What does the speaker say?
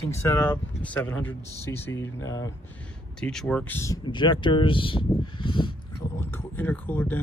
Setup, 700cc DeatschWerks injectors, a little intercooler down.